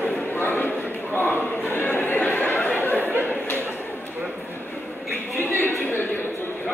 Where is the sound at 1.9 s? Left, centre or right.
Left.